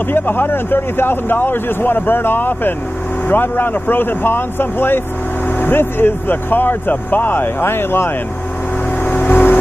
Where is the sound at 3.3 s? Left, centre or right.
Left.